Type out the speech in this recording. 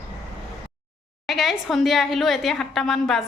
Guys, সন্ধিয়া আহিলোঁ, এতিয়া 7টামান বাজে।